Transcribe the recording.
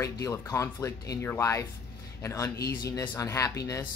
Deal of conflict in your life and uneasiness, unhappiness.